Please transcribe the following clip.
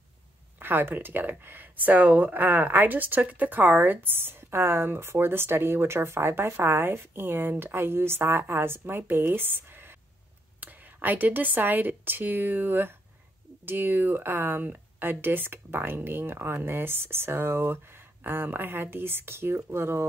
How I put it together. So I just took the cards for the study, which are 5 by 5, and I used that as my base. I did decide to do a disc binding on this. So I had these cute little